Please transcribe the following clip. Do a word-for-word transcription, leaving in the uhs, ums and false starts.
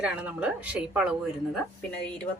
നമ്മൾ ഷേപ്പ് അളവ് വരുന്നത്. പിന്നെ ഇരുപത്തി.